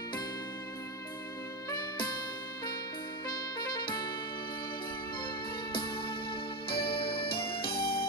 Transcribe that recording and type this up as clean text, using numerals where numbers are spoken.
(no speech)